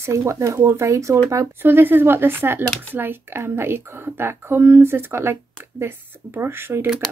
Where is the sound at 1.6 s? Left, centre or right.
Right.